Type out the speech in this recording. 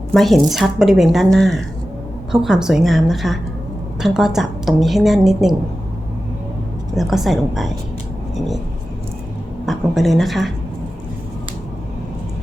มาเห็นชัดบริเวณด้านหน้า เพื่อความสวยงามนะคะ ท่านก็จับตรงนี้ให้แน่นนิดหนึ่ง แล้วก็ใส่ลงไป อย่างนี้ ปักลงไปเลยนะคะ